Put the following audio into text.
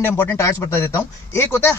Important tyres बता देता हूँ। एक होता है।